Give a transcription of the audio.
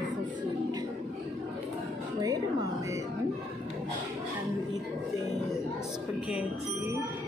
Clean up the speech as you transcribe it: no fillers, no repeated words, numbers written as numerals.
For food. Wait a moment. I'm eating spaghetti.